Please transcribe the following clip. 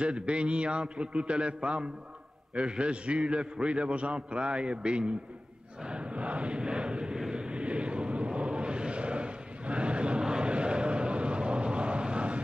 Êtes bénie entre toutes les femmes, et Jésus, le fruit de vos entrailles, est béni. Sainte Marie, Mère de Dieu, priez pour nous pauvres pécheurs, maintenant et à l'heure de notre mort. Amen.